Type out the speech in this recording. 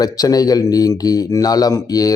பிரச்சனைகள் நீங்கி நலம்.